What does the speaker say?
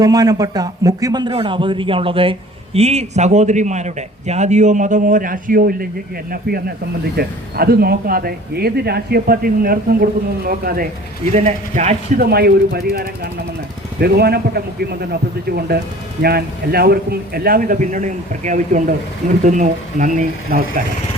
ബഹുമാനപ്പെട്ട മുഖ്യമന്ത്രിയോട് അവതരിക്കാനുള്ളത്, ഈ സഹോദരിമാരുടെ ജാതിയോ മതമോ രാഷ്ട്രീയമോ ഇല്ല NFP എന്നെ സംബന്ധിച്ച് അത് നോക്കാതെ, ഏത് രാഷ്ട്രീയ പാർട്ടിക്ക് നേതൃത്വം കൊടുക്കുന്നതെന്ന് നോക്കാതെ ഇതിന് ശാശ്വതമായ ഒരു പരിഹാരം കാണണമെന്ന് ബഹുമാനപ്പെട്ട മുഖ്യമന്ത്രിയോട് അഭ്യർത്ഥിച്ചുകൊണ്ട് ഞാൻ എല്ലാവർക്കും എല്ലാവിധ പിന്തുണയും പ്രഖ്യാപിച്ചുകൊണ്ട് നിർത്തുന്നു. നന്ദി, നമസ്കാരം.